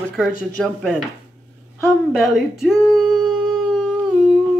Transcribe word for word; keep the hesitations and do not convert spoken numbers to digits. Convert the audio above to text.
The courage to jump in. Hum belly do.